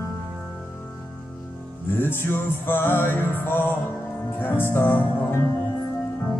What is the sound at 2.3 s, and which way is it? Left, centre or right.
Music, left.